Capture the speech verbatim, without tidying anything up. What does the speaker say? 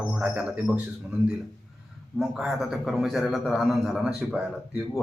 घोडा त्याला ते बक्षीस म्हणून दिलं. मग काय, आता त्या कर्मचाऱ्याला तर आनंद झाला ना, शिपायाला. ते.